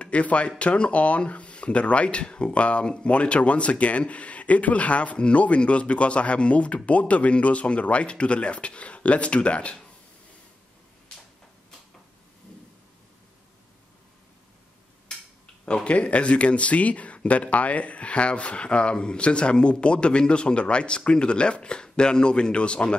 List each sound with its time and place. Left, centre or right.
0.0 s speech: left
15.6 s speech: left